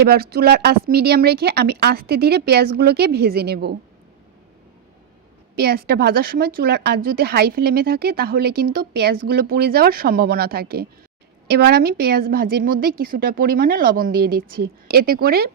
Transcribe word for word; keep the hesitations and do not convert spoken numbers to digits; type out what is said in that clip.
এবার চুলার আঁচ মিডিয়াম রেখে আমি আস্তে ধীরে পেঁয়াজগুলোকে ভেজে নেব। পেঁয়াজটা ভাজার সময় চুলার আঁচ যদি হাই ফ্লেমে থাকে, তাহলে কিন্তু পেঁয়াজগুলো পুড়ে যাওয়ার সম্ভাবনা থাকে। এবার আমি পেঁয়াজ ভাজির মধ্যে কিছুটা পরিমাণে লবণ দিয়ে দিচ্ছি, এতে করে।